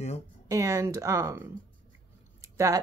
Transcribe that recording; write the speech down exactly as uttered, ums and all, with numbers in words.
And um, that